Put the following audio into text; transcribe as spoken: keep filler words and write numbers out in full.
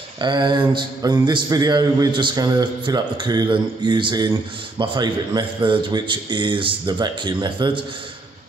And in this video we're just going to fill up the coolant using my favourite method, which is the vacuum method.